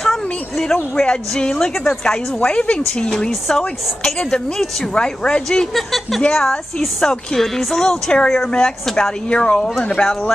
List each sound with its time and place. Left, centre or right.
0.0 s a sound: centre
0.9 s a woman's voice: centre
4.9 s speech: centre
5.8 s a woman's voice: centre